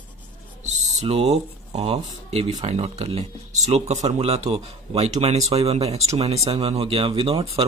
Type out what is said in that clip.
Slope of AB find out कर लें। Slope का फार्मूला तो y2 minus y1 by x2 minus y1 हो गया। विदाउट।